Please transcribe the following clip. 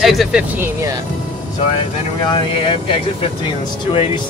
Exit 15, yeah. So then we on exit 15, it's 286.